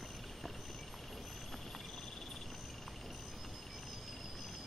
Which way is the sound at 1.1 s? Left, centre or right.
Centre.